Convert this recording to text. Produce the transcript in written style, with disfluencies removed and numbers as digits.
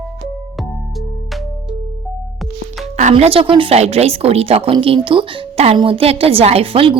আমরা যখন fried rice করি তখন কিন্তু তার মধ্যে একটা জায়ফল।